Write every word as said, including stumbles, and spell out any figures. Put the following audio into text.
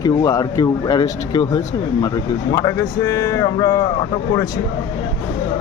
কেউ আর কেউ অ্যারেস্ট কেউ হয়েছে murder case? Murder কেসে আমরা আটক করেছি।